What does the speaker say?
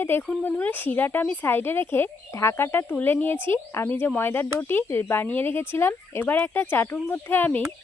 দেখুন বন্ধুরা, শিরাটা আমি সাইডে রেখে ঢাকাটা তুলে নিয়েছি। আমি যে ময়দার ডোটি বানিয়ে রেখেছিলাম, এবার একটা চাটুর মধ্যে আমি